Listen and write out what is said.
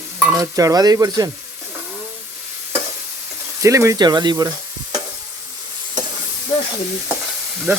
અને ચડવા દેવી પડશે ને? કેટલી મિનિટ ચડવા દેવી પડે? 10 મિનિટ. 10.